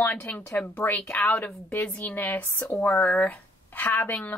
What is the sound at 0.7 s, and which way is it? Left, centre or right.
Speech, left.